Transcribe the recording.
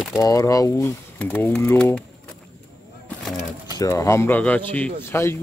Power house, গৌলো, আচ্ছা হামরাগাছি size.